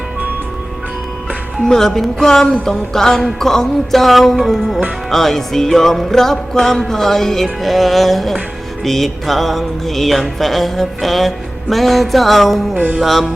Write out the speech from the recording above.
เมื่อเป็นความต้องการของเจ้า อ้ายสิยอมรับความพ่ายแพ้ หลีกทางให้อย่างแฟร์แฟร์แม้เจ้าลำ